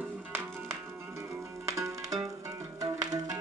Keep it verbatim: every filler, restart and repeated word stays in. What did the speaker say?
(no speech)